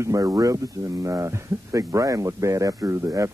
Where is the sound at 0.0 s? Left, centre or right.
Right.